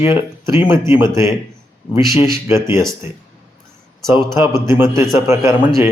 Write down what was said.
त्रिमितीमध्ये विशेष गती असते. चौथा बुद्धिमत्तेचा प्रकार म्हणजे.